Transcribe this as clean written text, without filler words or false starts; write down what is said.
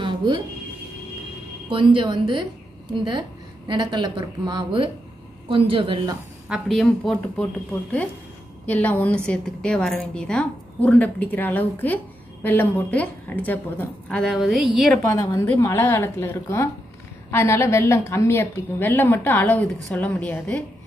மாவு, கொஞ்சம் வந்து இந்த நிலக்கடலை பருப்பு மாவு, கொஞ்சம் வெல்லம் அப்படியே போட்டு போட்டு போட்டு எல்லாம் ஒன்று சேர்த்துக்கிட்டே வர வேண்டியதான். உருண்டை பிடிக்கிற அளவுக்கு வெல்லம் போட்டு அடித்தா போதும். அதாவது ஈரப்பதம் வந்து மழை காலத்தில் இருக்கும், அதனால் வெல்லம் கம்மியாக பிடிக்கும். வெல்லம் மட்டும் அளவு இதுக்கு சொல்ல முடியாது.